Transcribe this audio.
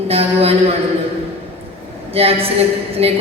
ഉണ്ടാകുവാനുമാണെന്ന്. ജാക്സണിനെ.